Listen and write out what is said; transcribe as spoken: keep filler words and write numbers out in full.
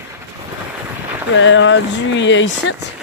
Euh, rendu euh, ici.